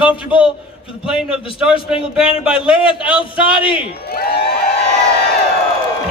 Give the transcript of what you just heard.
Comfortable for the playing of the Star Spangled Banner by Layth El Saadi.